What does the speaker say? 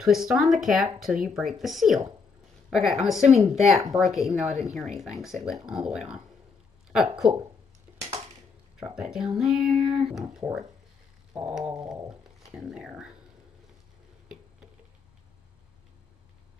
Twist on the cap till you break the seal. Okay, I'm assuming that broke it, even though I didn't hear anything because it went all the way on. Oh, cool. Drop that down there. I'm going to pour it all in there.